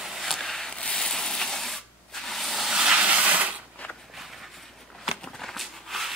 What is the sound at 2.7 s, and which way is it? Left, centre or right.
Vehicle, centre.